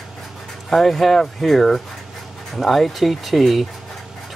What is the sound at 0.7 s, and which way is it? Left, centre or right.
Speech, centre.